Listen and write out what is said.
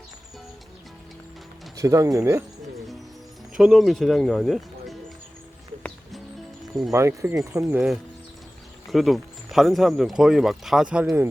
재작년에? 네. 저놈이 재작년 아니야? 그럼 많이 크긴 컸네. 그래도 다른 사람들은 거의 막 다 살리는.